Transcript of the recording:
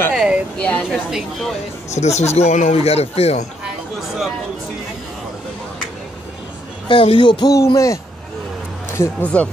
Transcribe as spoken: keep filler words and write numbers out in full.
Hey, Yeah, interesting choice. So this what's going on. We got to film. What's up, O T? Family, you a pool man? What's up?